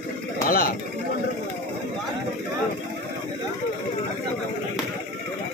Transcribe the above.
Bala.